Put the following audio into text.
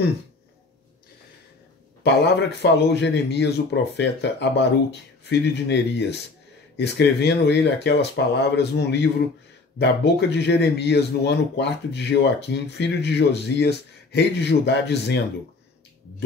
1. Palavra que falou Jeremias, o profeta, a Baruque, filho de Nerias, escrevendo ele aquelas palavras num livro da boca de Jeremias no ano quarto de Jeoaquim, filho de Josias, rei de Judá, dizendo: